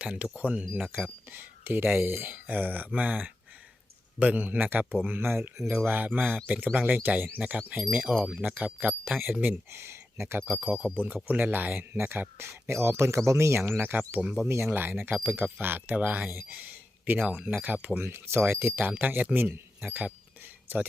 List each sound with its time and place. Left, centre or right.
0.0 s speech: centre
1.3 s speech: right
9.7 s speech: right
10.5 s speech: right
13.7 s speech: right
18.0 s speech: right
18.8 s speech: right